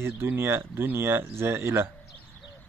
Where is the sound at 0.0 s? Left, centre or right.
Right.